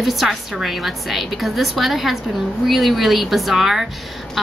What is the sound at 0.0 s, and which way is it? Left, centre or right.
A woman's voice, centre.